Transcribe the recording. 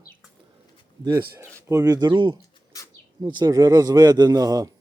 Десь по відру, ну, це вже розведеного.